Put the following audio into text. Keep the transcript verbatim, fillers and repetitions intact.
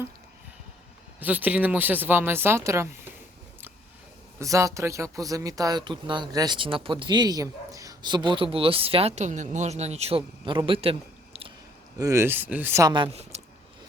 Зустрінемося з вами завтра. Завтра я позамітаю тут нарешті на подвір'ї. В суботу було свято, не можна нічого робити. Е, с- Саме.